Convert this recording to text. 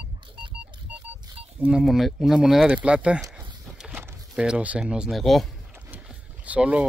Una moneda de plata, pero se nos negó. Solo